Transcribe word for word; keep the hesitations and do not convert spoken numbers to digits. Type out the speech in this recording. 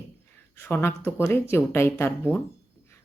শনাক্ত করে যে ওটাই তার বোন।